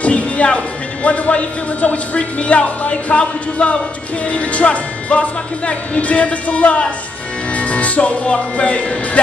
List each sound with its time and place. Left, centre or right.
0.0 s speech: left